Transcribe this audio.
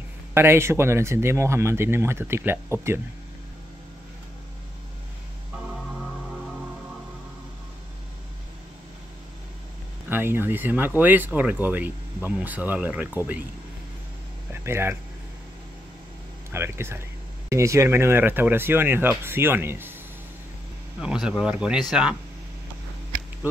Para ello, cuando lo encendemos, mantenemos esta tecla Opción. Ahí nos dice macOS o Recovery. Vamos a darle Recovery. A esperar a ver qué sale. Inició el menú de restauración y nos da opciones. Vamos a probar con esa.